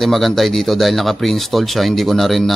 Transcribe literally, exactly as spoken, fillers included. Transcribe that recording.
Magantay dito dahil naka pre-installed siya, hindi ko na rin na.